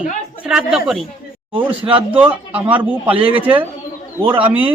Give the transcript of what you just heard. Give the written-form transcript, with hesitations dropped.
শ্রাদ্ধ করি। ওর শ্রাদ্ধ, আমার বউ পালিয়ে গেছে, ওর আমি।